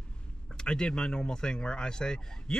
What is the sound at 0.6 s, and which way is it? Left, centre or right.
A man's voice, left.